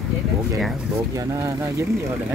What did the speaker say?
Buộc vậy, buộc cho nó dính vô để.